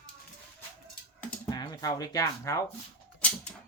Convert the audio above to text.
หาไม่เท่าได้จ้างเขา